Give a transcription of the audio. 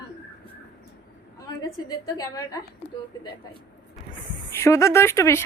আমার কাছে দে তো ক্যামেরাটা, একটু ওকে দেখাই। শুধু দুষ্টুমি।